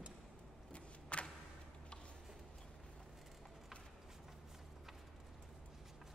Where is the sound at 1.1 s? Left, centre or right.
Left.